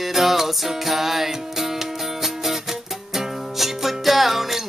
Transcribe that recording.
At all so kind. She put down in